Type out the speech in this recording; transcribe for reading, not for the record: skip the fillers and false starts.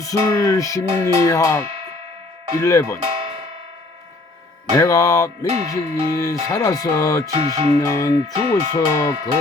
술심리학 11. 내가 맹식이 살아서 70년 죽어서 그